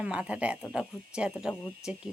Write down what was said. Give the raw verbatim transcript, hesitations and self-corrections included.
মাথাটা এতটা ঘুরছে, এতটা ঘুরছে কি।